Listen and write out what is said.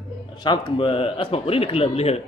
ايش عندكم؟ اسمع وريني اللي.